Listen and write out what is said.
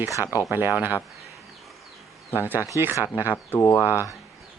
ขัดออกไปแล้วนะครับ หลังจากที่ขัดนะครับตัว